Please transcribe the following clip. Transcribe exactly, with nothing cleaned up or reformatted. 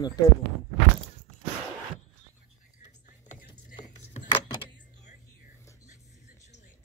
The third one.